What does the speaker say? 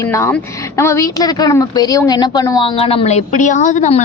நம்ம வீட்டில் இருக்கிற நம்ம பெரியவங்க என்ன பண்ணுவாங்க, நம்மளை எப்படியாவது நம்மளை.